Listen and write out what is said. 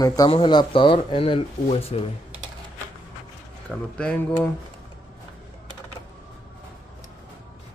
Conectamos el adaptador en el USB. Acá lo tengo.